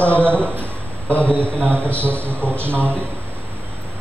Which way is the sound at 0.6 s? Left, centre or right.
Left.